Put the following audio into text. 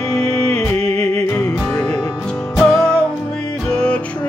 Only the truth.